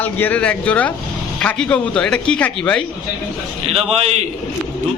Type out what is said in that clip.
গিয়ারের এক জোড়া খাকি কবুতর। এটা কি খাকি ভাই? এটা ভাই।